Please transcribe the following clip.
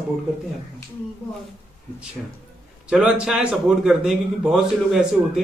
Support करते हैं आपको? बहुत। अच्छा चलो, अच्छा है सपोर्ट करते हैं, क्योंकि बहुत से लोग ऐसे होते हैं।